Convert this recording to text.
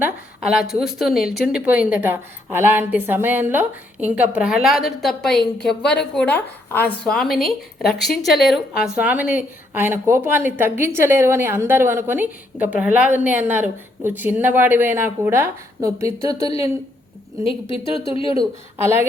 అలా చూస్తూ నిల్చుండిపోయిందట. అలాంటి సమయంలో ఇంకా ప్రహ్లాదుడు తప్ప ఇంకెవ్వరు కూడా ఆ స్వామిని రక్షించలేరు, ఆ స్వామిని ఆయన కోపాన్ని తగ్గించలేరు అని అందరూ అనుకొని ఇంకా ప్రహ్లాదుని అన్నారు, నువ్వు చిన్నవాడివైనా కూడా నువ్వు నీకు పితృతుల్యుడు, అలాగే.